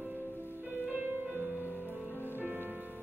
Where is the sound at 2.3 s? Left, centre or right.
Right.